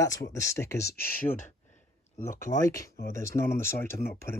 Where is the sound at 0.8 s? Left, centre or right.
Left.